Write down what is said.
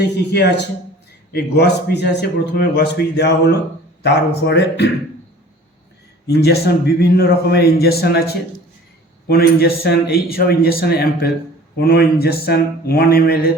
কী কী আছে? এই গজ পিস আছে, প্রথমে গজ পিস দেওয়া হলো, তার উপরে ইঞ্জেকশন, বিভিন্ন রকমের ইঞ্জেকশন আছে। কোনো ইঞ্জেকশন, এই সব ইঞ্জেকশনের অ্যাম্পেল, কোনো ইঞ্জেকশন 1 ml এর।